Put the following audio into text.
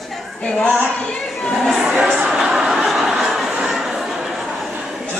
Iraq.